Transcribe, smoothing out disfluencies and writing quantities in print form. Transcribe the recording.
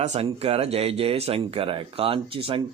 Sankara Jaya Jaya Sankara, Kanchi.